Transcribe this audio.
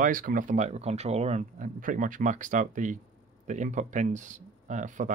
Coming off the microcontroller and pretty much maxed out the input pins for